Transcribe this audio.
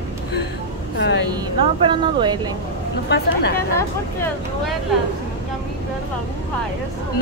Ay, no, pero no duele. No pasa nada. Es que no es porque duela, sino que a mí ver la aguja, eso.